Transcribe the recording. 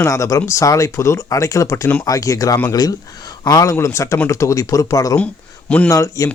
நாதபுரம், சாலைப்புதூர், அடைக்கலப்பட்டினம் ஆகிய கிராமங்களில் ஆலங்குளம் சட்டமன்ற தொகுதி பொறுப்பாளரும் முன்னாள்